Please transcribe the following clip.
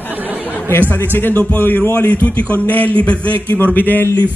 E sta decidendo un po' i ruoli di tutti con Nelli, Bezzecchi, Morbidelli,